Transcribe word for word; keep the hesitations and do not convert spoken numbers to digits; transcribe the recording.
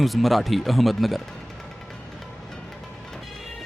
News Marathi, Ahmednagar.